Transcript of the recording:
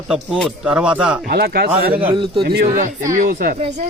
తప్పు తర్వాత అలా కాదు sir, MEO sir.